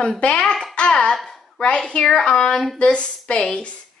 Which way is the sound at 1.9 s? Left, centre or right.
Centre.